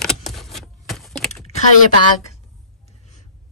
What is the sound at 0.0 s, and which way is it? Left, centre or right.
Computer keyboard, centre.